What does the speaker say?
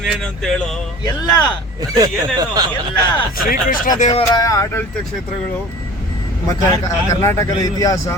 ಏನು ಅಂತ ಹೇಳು. ಎಲ್ಲ. ಅದೇ ಏನೇನು? ಎಲ್ಲ. ಶ್ರೀಕೃಷ್ಣ ದೇವರಾಯ ಆಡಳಿತ ಕ್ಷೇತ್ರಗಳು ಮತ್ತೆ ಕರ್ನಾಟಕದ ಇತಿಹಾಸ.